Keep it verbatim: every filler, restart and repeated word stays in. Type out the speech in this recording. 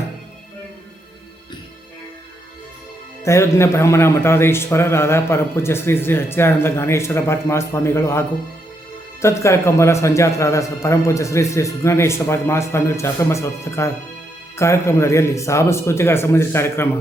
ದೈವಜ್ಞ ಬ್ರಾಹ್ಮಣ ಮಠಾಧೀಶ್ವರರಾದ ಪರಮಪೂಜ್ಯ ಶ್ರೀ ಶ್ರೀ ಸಚ್ಚಿದಾನಂದ ಜ್ಞಾನೇಶ್ವರ ಭಾರತಿ ಮಹಾಸ್ವಾಮಿಗಳು ಹಾಗೂ ತತ್ಕರಕಮಲ ಸಂಜಾತರಾದ ಪರಮಪೂಜ್ಯ ಶ್ರೀ ಶ್ರೀ ಸುಜ್ಞಾನೇಶ್ವರ ಭಾರತಿ ಮಹಾಸ್ವಾಮಿಗಳ ಚಾತುರ್ಮಾಸ ವ್ರತದ ಕಾರ್ಯಕ್ರಮದ ಅಡಿಯಲ್ಲಿ ಸಾಂಸ್ಕೃತಿಕ ರಸಮಂಜರಿ ಕಾರ್ಯಕ್ರಮ.